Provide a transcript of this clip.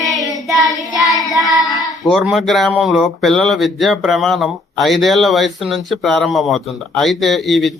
కూర్మ గ్రామంలో పిల్లల విద్యా ప్రమాణం 5 ఏళ్ల వయస్సు నుంచి ప్రారంభమవుతుంది. అయితే ఈ